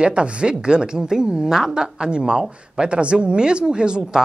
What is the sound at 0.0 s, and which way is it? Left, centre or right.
Speech, right.